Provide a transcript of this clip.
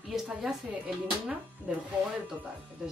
Y esta ya se elimina del juego del total. Entonces